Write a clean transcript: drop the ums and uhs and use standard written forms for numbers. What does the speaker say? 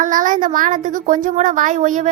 அதனால இந்த மானத்துக்கு கொஞ்சம் கூட வாய் ஒய்யவே.